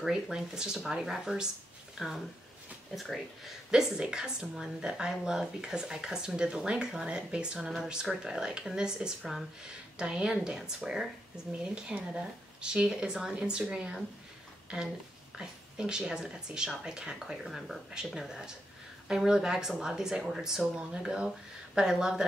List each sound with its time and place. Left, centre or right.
0.0 s a woman's voice: centre
15.3 s a woman's voice: centre